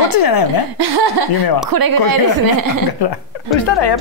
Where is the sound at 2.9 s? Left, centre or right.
Left.